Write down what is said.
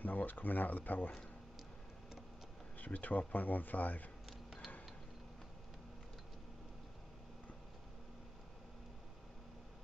Not what's coming out of the power. Should be 12.15.